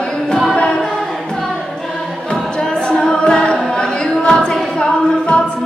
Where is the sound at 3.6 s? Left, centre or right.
Centre.